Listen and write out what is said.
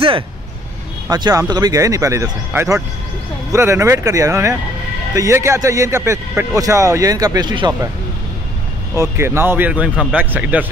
अच्छा, हम तो कभी गए नहीं पहले इधर से। I thought पूरा रेनोवेट कर दिया उन्होंने। तो ये क्या, अच्छा ये इनका अच्छा ये इनका पेस्ट्री शॉप है। Okay, now we are going from back side, इधर से।